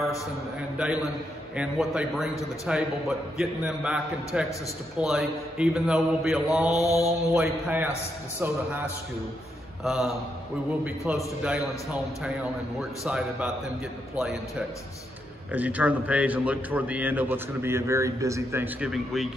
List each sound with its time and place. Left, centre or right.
0.6 s a man's voice: centre
6.8 s mantra: right
7.3 s a man's voice: centre
15.5 s a man's voice: centre